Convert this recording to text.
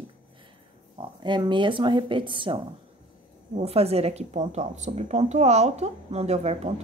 Ó, é a mesma repetição. Vou fazer aqui ponto alto sobre ponto alto, onde houver ponto